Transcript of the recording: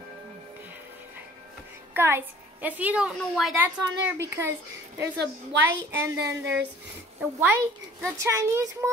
Guys, if you don't know why that's on there, because there's a white and then there's the white, the Chinese one.